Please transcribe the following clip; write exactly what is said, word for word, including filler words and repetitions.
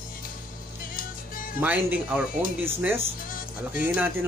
Minding our own business, palakihin natin.